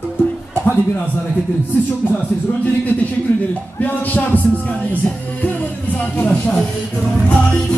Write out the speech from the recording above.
Hadi biraz hareket edin. Siz çok güzelsiniz. Öncelikle teşekkür ederim. Bir alkışlar mısınız kendinizi? Kırmadınız arkadaşlar.